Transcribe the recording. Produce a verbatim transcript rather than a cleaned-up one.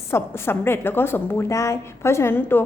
สำเร็จแล้วก็สมบูรณ์ได้ เพราะฉะนั้นตัว